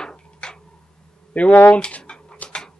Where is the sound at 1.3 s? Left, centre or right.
Left.